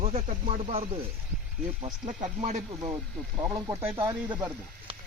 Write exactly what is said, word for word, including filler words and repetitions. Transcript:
ಇವಾಗ ಕಟ್ ಮಾಡಬಾರ್ದು. ನೀವು ಫಸ್ಟ್ಲೆ ಕಟ್ ಮಾಡಿ ಪ್ರಾಬ್ಲಮ್ ಕೊಟ್ಟಾಯ್ತಾ ಇದು ಬಾರ್ದು.